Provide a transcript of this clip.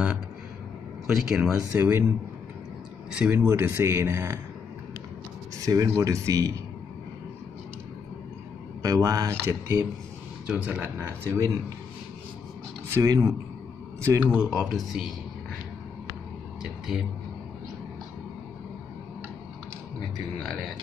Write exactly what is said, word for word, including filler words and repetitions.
ก็จะเขียนว่า Seven Seven World the Sea นะฮะ Seven World the Sea แปลว่าเจ็ดเทพโจรสลัดนะ Seven Seven Seven World of the Sea เจ็ดเทพหมายถึงอะไร